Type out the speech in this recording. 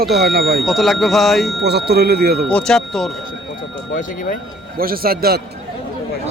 কত হয় না ভাই? কত লাগবে ভাই? 75 হইলে দিয়ে দেবো। 75। বয়সে কি ভাই? বয়সে 4 দাঁত।